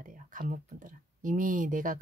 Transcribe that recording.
돼요. 갑목분들은. 이미 내가